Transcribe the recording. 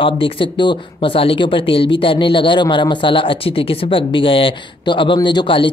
आप देख सकते हो मसाले के ऊपर तेल भी तैरने लगा है और हमारा मसाला अच्छी तरीके से पक भी गया है। तो अब हमने जो काले